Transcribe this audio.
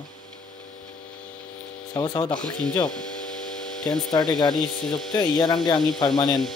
Sawa sawa dakrikengjok. 10 star de gari sejokde, iarangde angni permanent.